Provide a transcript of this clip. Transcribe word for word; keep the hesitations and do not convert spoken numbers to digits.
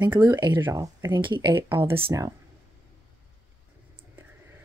Think Lou ate it all. I think he ate all the snow.